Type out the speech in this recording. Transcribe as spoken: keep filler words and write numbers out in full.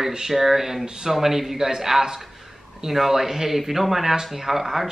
To share, and so many of you guys ask, you know, like, hey, if you don't mind asking, how how'd